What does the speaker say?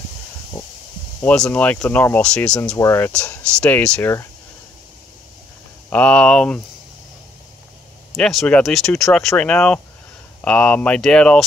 Wasn't like the normal seasons where it stays here. Yeah, so we got these two trucks right now. My dad also